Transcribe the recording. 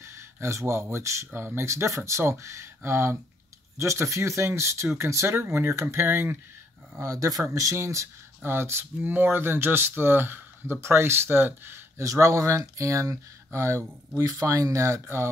as well, which makes a difference. So just a few things to consider when you're comparing different machines. It's more than just the price that is relevant, and we find that